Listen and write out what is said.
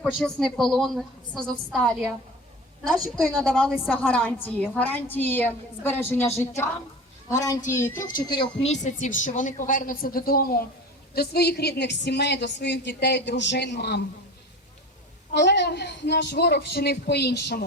Почесний полон з Азовсталі. Начебто й надавалися гарантії, гарантії збереження життя, гарантії 3-4 місяців, що вони повернуться додому, до своїх рідних сімей, до своїх дітей, дружин, мам. Але наш ворог вчинив по-іншому.